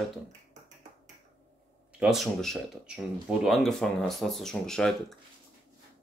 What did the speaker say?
Du hast schon gescheitert. Schon wo du angefangen hast, hast du schon gescheitert.